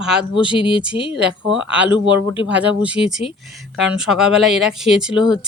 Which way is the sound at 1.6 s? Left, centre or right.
Centre.